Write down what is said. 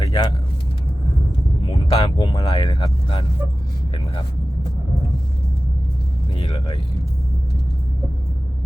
ระยะ หมุนตามพวงมาลัยเลยครับท่าน เห็นไหมครับ นี่เลย